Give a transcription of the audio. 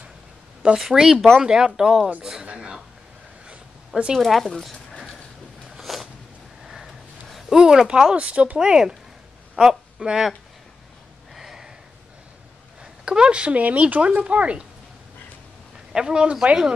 The three bummed out dogs. Let them hang out. Let's see what happens. Ooh, and Apollo's still playing. Oh, man. Come on, Shamami, join the party. Everyone's biting.